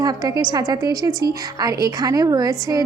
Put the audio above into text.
ধাপটাকে সাজাতে এসেছি। আর এখানেও রয়েছে।